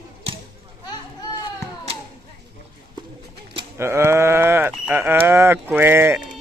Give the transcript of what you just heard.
Kue.